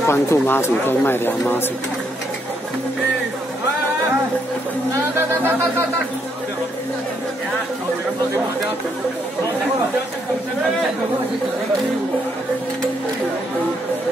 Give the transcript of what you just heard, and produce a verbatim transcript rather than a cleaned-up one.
关渡妈祖跟麦寮妈祖。